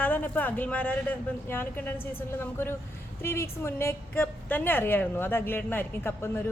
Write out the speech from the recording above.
സാധാരണ ഇപ്പോൾ അഖിൽമാരാരുടെ ഇപ്പം ഞാനൊക്കെ ഉണ്ടായിരുന്ന സീസണിൽ നമുക്കൊരു 3 വീക്സ് മുന്നേക്കെ തന്നെ അറിയാമായിരുന്നു അത് അഖിലേട്ടനായിരിക്കും കപ്പെന്നൊരു.